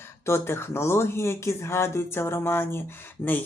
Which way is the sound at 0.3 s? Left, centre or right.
Left.